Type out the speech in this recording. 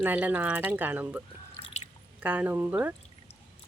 നല്ല നാടൻ കണുമ്പ്.